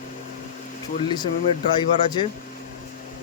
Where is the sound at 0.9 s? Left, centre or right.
Centre.